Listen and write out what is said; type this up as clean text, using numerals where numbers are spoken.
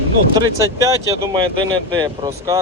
Ну, 35, я думаю, де-не-де проскакує.